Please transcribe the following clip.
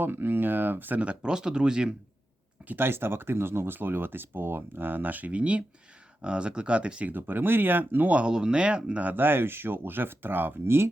Все не так просто, друзі. Китай став активно знову висловлюватись по нашій війні, закликати всіх до перемир'я. Ну а головне, нагадаю, що уже в травні.